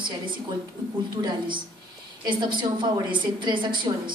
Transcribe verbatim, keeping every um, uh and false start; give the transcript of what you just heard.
Sociales y culturales. Esta opción favorece tres acciones.